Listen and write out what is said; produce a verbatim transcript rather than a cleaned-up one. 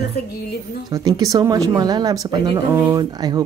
Sa gilid, no? So, thank you so much mga lalabs sa panonood. I hope